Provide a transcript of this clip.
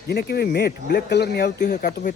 જેને કહેવાય mat black કલરની આવતી હોય, કાં તો ભાઈ.